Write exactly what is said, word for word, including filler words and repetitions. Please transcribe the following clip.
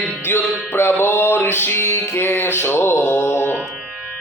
வித்யுத் பிரபோ ரிஷிகேஷோ.